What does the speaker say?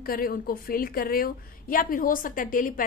कर रहे हो, उनको फील कर रहे हो, या फिर हो सकता है।